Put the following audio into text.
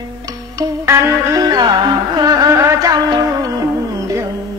Ăn ở trong rừng.